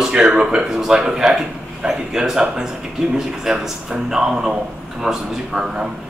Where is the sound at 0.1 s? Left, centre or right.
Centre.